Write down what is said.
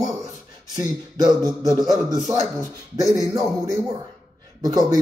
Was. See, the other disciples, they didn't know who they were because they